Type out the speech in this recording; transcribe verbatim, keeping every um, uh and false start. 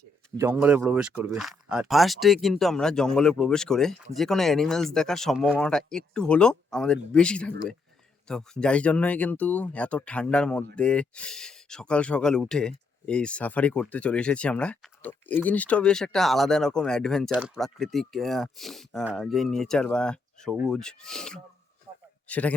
জঙ্গলে প্রবেশ করবে। আর ফার্স্টে কিন্তু আমরা জঙ্গলে প্রবেশ করে যে কোনো অ্যানিমেলস দেখার সম্ভাবনাটা একটু হলেও আমাদের বেশি থাকবে। তো যাই জন্যই কিন্তু এত ঠান্ডার মধ্যে সকাল সকাল উঠে এই সাফারি করতে চলে এসেছি আমরা। তো এই জিনিসটাও বেশ একটা আলাদা রকম অ্যাডভেঞ্চার, প্রাকৃতিক যে নেচার বা সবুজ সেটা।